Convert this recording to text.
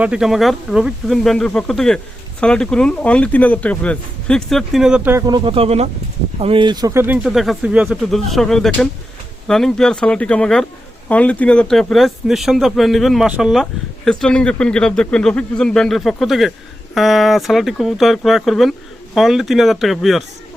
সালাটি কামাগার Rafiq pigeon ব্র্যান্ডের পক্ষ থেকে সালাটি করুন, অনলি 3000 টাকা price, fixed rate 3000 টাকা, কোনো কথা হবে না। আমি চোখের রিংটা দেখাচ্ছি ভিউয়ার্স, একটু ধৈর্য সহকারে দেখেন। রানিং পেয়ার সালাটি কামাগার, অনলি 3000 টাকা প্রাইস, নিঃসন্দেহে আপনারা নেবেন। মাশাল্লাহ, স্ট্যান্ডিং দেখবেন, গেট আপ দেখবেন। রফিক পিজন ব্র্যান্ডের পক্ষ থেকে সালাটি কবুতর ক্রয় করবেন, অনলি 3000 টাকা ভিউয়ার্স।